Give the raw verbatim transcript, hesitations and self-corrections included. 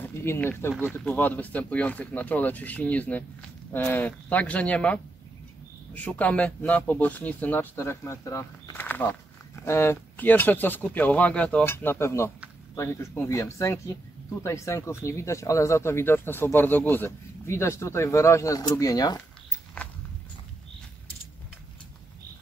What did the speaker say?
I innych tego typu wad występujących na czole czy sinizny e, także nie ma. Szukamy na pobocznicy na czterech metrach wad. E, pierwsze, co skupia uwagę, to na pewno, tak jak już mówiłem, sęki. Tutaj sęków nie widać, ale za to widoczne są bardzo guzy. Widać tutaj wyraźne zgrubienia.